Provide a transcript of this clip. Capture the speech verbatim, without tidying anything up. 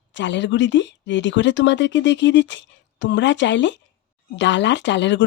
চালের গুঁড়ি দিয়ে রেডি করে তোমাদেরকে দেখিয়ে দিচ্ছি। তোমরা চাইলে ডাল আর চালের গুঁড়ি।